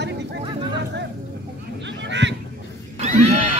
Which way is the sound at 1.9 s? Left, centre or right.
Right.